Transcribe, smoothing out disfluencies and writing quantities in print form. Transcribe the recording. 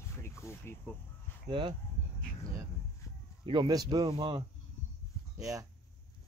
Pretty cool people. Yeah? Yeah. You're gonna miss Boom, huh? Yeah.